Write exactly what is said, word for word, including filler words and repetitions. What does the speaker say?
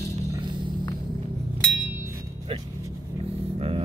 Uh,